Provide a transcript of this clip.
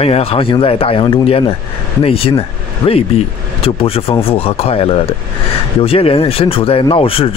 员航行在大洋中间呢，内心呢未必就不是丰富和快乐的。有些人身处在闹市。